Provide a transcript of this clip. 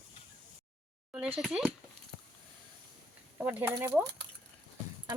চলে এসেছি, এবার ঢেলে নেব।